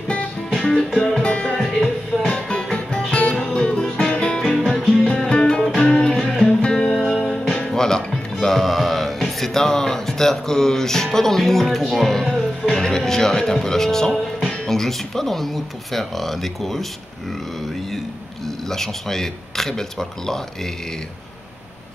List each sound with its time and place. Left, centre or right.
0.5 s music: centre
1.2 s music: left
1.6 s music: centre
2.2 s music: centre
4.6 s music: centre
6.9 s music: centre
11.9 s speech: centre
18.7 s speech: centre